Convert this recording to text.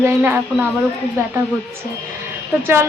জানি না, এখন আবারও খুব ব্যথা করছে। তো চলো।